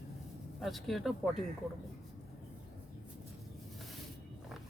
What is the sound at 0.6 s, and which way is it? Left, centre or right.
Speech, centre.